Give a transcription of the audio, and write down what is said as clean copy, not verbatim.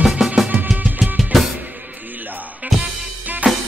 Tequila.